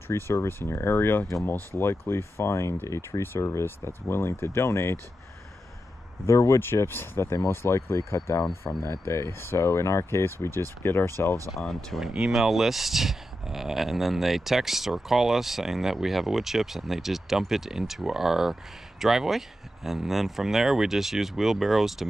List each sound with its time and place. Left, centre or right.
0.1 s speech: left
6.2 s speech: left
6.6 s speech: left
11.5 s speech: centre